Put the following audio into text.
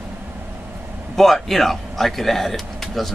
But, you know, I could add it. It doesn't